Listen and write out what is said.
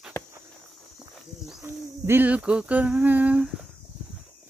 दिल को कहाँ।